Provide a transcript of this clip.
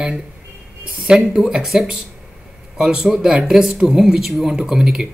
And sendTo accepts also the address to whom which we want to communicate.